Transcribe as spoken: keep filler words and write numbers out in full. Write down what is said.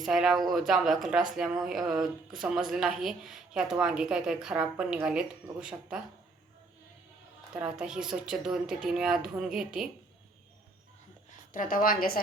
दिसायला जांभळा कलर असल्यामुळे समजलं नाही. ह्यात वांगे काय काय खराब पण निघालेत, बघू शकता. तर आता ही स्वच्छ दोन ते तीन वेळा धुवून घेते. तर आता वांग्यासाठी.